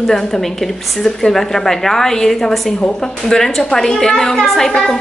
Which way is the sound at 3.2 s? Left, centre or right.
Centre.